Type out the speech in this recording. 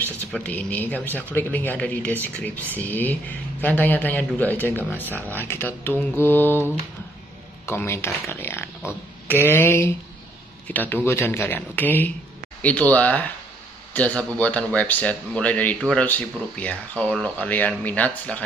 Seperti ini, kalian bisa klik link yang ada di deskripsi. Kalian tanya-tanya dulu aja nggak masalah. Kita tunggu komentar kalian. Oke, kita tunggu dan kalian. Oke. Itulah jasa pembuatan website mulai dari Rp200.000. Kalau kalian minat silahkan.